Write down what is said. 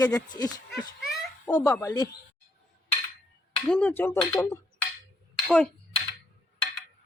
যাচ্ছি, এসো এসো। ও বাবা লে, চল চল চল চল, কই?